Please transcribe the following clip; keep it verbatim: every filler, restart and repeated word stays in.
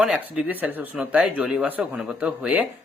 একশো degree Celsius উষ্ণতায় জলীয় বাষ্প ঘনীভূত হয়ে।